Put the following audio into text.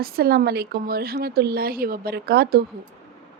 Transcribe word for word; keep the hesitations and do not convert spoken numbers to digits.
அஸ்ஸலாமு அலைக்கும் வரஹமத்துல்லாஹி வபரகாத்துஹு.